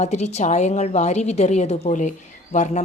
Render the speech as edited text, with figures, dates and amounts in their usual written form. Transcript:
ചായങ്ങൾ വാരി വിതറിയതുപോലെ വർണ്ണ.